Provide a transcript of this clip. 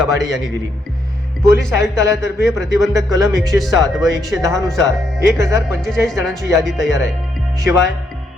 कबाडे यांनी दिली. पोलीस आयुक्तालयातर्फे प्रतिबंधक कलम 107 व 110 नुसार 1045 जणांची यादी तयार आहे. शिवाय.